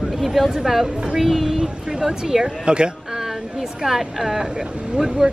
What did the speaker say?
He builds about three boats a year. Okay. He's got a woodwork.